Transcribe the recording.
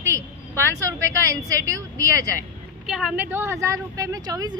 500 रुपये का इंसेंटिव दिया जाए। कि हमें 2000 रुपये में 24।